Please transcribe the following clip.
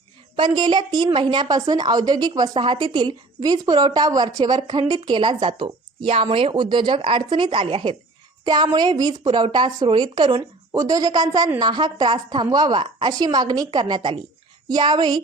पण गेल्या 3 महिन्यापासून औद्योगिक वसाहतीतील वीज पुरवठा वरचेवर खंडित केला जातो. यामुळे उद्योजक अडचणीत आले आहेत. त्यामुळे वीज पुरवठा सुरळीत करून उद्योजकांचा नाहक त्रास थांबवावा, अशी मागणी करण्यात आली. यावेळी.